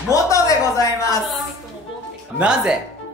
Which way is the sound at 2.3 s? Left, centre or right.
Centre.